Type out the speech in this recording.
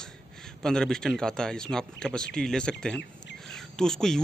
15-20 ton का आता है, जिसमें आप कैपेसिटी ले सकते हैं, तो उसको।